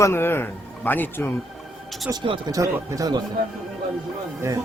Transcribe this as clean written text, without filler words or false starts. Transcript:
공간을 많이 좀 축소시켜놔도 괜찮은 것 같아요. 공간도 공간이지만 네.